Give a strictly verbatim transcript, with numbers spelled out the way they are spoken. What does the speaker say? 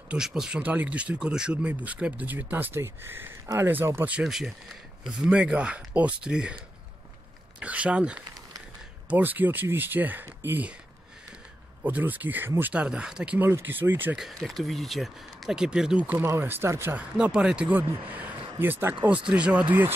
To już posprzątali, gdyż tylko do siódmej był sklep, do dziewiętnastej, ale zaopatrzyłem się w mega ostry chrzan, polski oczywiście i od ruskich musztarda. Taki malutki słoiczek, jak tu widzicie, takie pierdółko małe, starcza na parę tygodni. Jest tak ostry, że ładujecie.